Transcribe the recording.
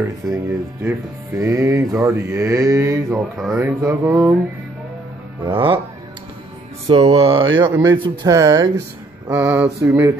Everything is different things, RDAs, all kinds of them. Yeah. So, yeah, we made some tags. So we made a